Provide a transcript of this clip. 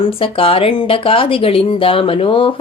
ಹಂಸ ಕಾರಂಡಕಾದಿಗಳಿಂದ.